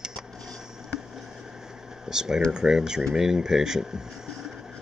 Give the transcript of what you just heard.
The spider crab's remaining patient.